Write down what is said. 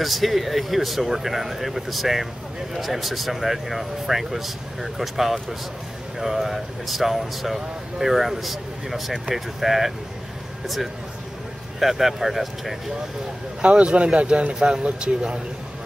Because he was still working on it with the same system that, you know, Frank was, or Coach Pollock was, you know, installing. So they were on this, you know, same page with that. And that part hasn't changed. How has running back Darren McFadden looked to you behind you?